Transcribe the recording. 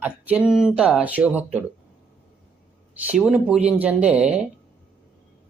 అత్యంత శివభక్తుడు. శివుని పూజించందే.